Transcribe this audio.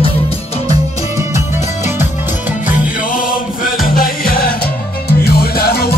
كل يوم في الغية.